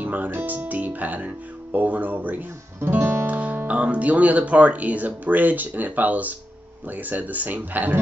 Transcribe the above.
Minor to D pattern over and over again. The only other part is a bridge, and it follows, like I said, the same pattern.